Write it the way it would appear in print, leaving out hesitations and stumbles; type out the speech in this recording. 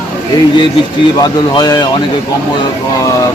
এই যে বৃষ্টি বাদল হয়, অনেকে কম্বল।